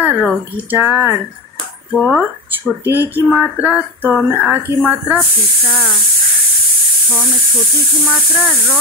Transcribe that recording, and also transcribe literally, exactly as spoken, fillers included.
र guitar. प छोटी की मात्रा, त में आ की मात्रा पिता। थ में छोटी की मात्रा, र।